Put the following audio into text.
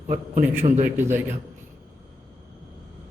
অনেক সুন্দর একটি জায়গা।